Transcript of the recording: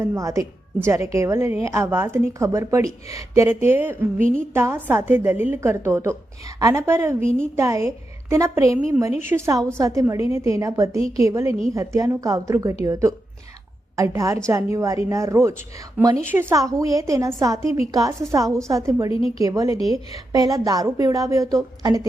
હતી. જ્યારે કેવલને આ વાતની ખબર પડી ત્યારે તે વિનીતા સાથે દલીલ કરતો હતો. આના પર વિનીતાએ તેના પ્રેમી મનીષ સાહુ સાથે મળીને તેના પતિ કેવલની હત્યાનો કાવતરું ઘડ્યું હતું. 18 જાન્યુઆરીના રોજ મનીષ સાહુએ તેના સાથી વિકાસ સાહુ સાથે મળીને કેવલને પહેલા દારૂ પીવડાવ્યો હતો અને.